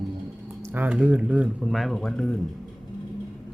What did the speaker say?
ลื่นลื่นคุณไม้บอกว่าลื่น